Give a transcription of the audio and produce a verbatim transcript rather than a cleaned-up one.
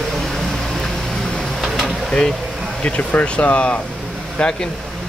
Okay, get your first uh, packing.